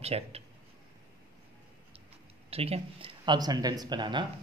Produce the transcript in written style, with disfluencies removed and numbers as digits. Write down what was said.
Object. ठीक है, अब सेंटेंस बनाना।